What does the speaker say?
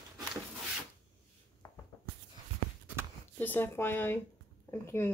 Just FYI, I'm keeping